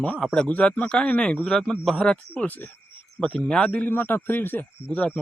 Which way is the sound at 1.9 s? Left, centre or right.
Left.